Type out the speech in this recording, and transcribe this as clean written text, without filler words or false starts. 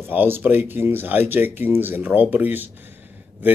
Housebreakings, hijackings, and robberies.